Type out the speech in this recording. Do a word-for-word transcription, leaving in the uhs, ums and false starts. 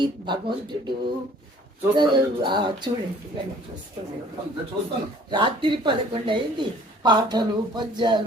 భగవంతుడు. ఆ, చూడండి, వెళ్ళి చూస్తాను. చూస్తాను. రాత్రి పదకొండు అయింది. పాటలు, పద్యాలు.